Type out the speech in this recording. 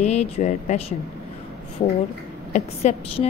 Your passion for exceptional.